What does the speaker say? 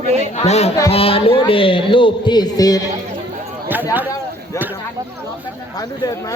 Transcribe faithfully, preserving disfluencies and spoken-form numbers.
นาคพานุเดชรูปที่สิบ พานุเดชมา